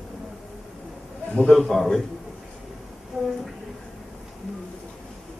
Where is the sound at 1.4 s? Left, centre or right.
Centre.